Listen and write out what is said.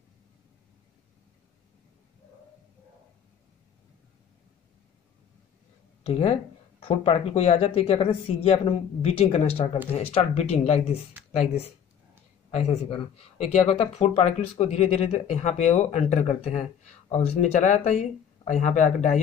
ठीक है। Food particle कोई आ जाए तो क्या करते हैं, सीलिया अपना बीटिंग करना स्टार्ट करते हैं, start beating like this, like this, ऐसे ऐसे करना। ये क्या करता है, फूड पार्टिकल्स को धीरे धीरे यहाँ पे वो एंटर करते हैं और इसमें चला जाता है ये, और यहाँ पे आकर।